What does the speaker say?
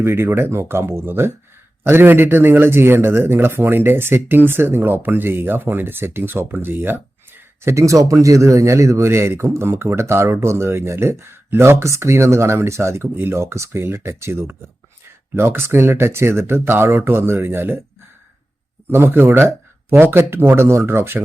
വീഡിയോയിലൂടെ നോക്കാൻ പോകുന്നത്. അതിന് വേണ്ടിയിട്ട് നിങ്ങൾ ചെയ്യേണ്ടത്, നിങ്ങളുടെ ഫോണിന്റെ സെറ്റിങ്സ് നിങ്ങൾ ഓപ്പൺ ചെയ്യുക. ഫോണിന്റെ സെറ്റിങ്സ് ഓപ്പൺ ചെയ്യുക. സെറ്റിങ്സ് ഓപ്പൺ ചെയ്ത് കഴിഞ്ഞാൽ ഇതുപോലെ ആയിരിക്കും. നമുക്കിവിടെ താഴോട്ട് വന്നു കഴിഞ്ഞാൽ ലോക്ക് സ്ക്രീൻ എന്ന് കാണാൻ വേണ്ടി സാധിക്കും. ഈ ലോക്ക് സ്ക്രീനിൽ ടച്ച് ചെയ്ത് കൊടുക്കുക. ലോക്ക് സ്ക്രീനിൽ ടച്ച് ചെയ്തിട്ട് താഴോട്ട് വന്നു കഴിഞ്ഞാൽ നമുക്കിവിടെ പോക്കറ്റ് മോഡ് എന്ന് പറഞ്ഞിട്ടൊരു ഓപ്ഷൻ.